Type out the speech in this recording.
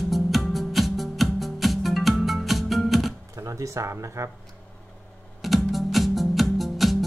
ชั้นนอนที่ 3 นะครับ